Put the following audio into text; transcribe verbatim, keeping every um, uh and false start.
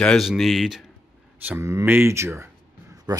Does need some major